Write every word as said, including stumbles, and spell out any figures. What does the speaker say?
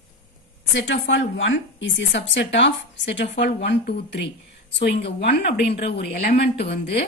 Set of all one is a subset of set of all one, two, three. So இங்க one அப்படின்ற ஒரு element வந்து.